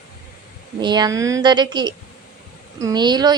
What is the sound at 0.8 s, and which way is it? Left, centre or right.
Speech, centre.